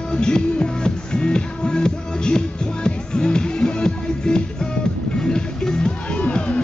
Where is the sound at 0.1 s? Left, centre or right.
Centre.